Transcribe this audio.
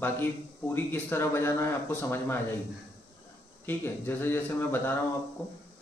बाकी पूरी किस तरह बजाना है आपको समझ में आ जाएगी, ठीक है। जैसे जैसे मैं बता रहा हूँ आपको।